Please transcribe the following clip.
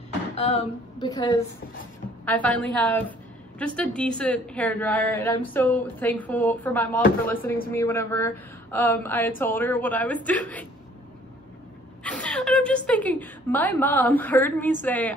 Because I finally have just a decent hair dryer, and I'm so thankful for my mom for listening to me whenever I had told her what I was doing. And I'm just thinking, my mom heard me say